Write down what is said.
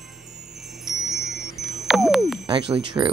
Actually, true.